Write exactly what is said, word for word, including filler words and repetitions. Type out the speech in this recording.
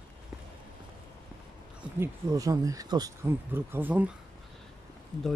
Chodnik wyłożony kostką brukową. Do